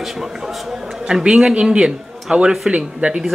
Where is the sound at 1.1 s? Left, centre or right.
Centre.